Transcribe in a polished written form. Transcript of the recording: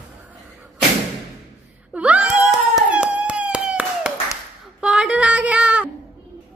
Powder आ गया।